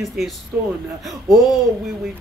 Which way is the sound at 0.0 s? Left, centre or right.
Centre.